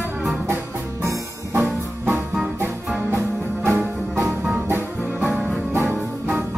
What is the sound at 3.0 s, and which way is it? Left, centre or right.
Music, right.